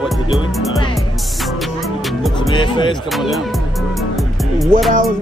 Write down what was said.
What you're doing. Book some airfares, come on down. What I was